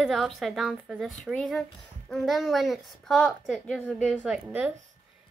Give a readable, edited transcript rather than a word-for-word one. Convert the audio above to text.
It upside down for this reason. And then when it's parked, it just goes like this.